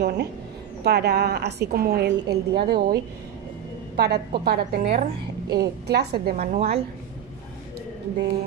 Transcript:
Para, así como el día de hoy, para tener clases de manual de.